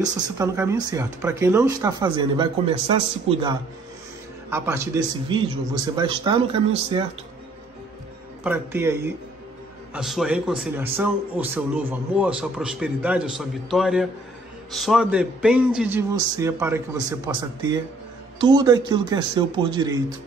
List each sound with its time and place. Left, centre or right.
0.0 s a man's voice: centre
8.5 s a man's voice: centre